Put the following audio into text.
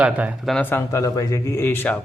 गाताय, तर त्यांना सांगता आलं पाहिजे की ए शार्प.